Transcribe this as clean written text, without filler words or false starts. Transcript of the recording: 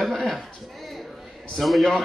Ever after. Some of y'all